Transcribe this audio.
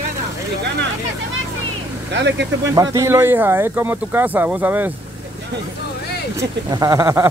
Mexicana. Dale, que este buen Batilo, hija, es como tu casa, vos sabés.